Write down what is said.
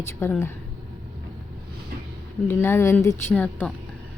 பாருங்கள். இப்படின்னா அது வெந்துச்சுன்னு அர்த்தம்.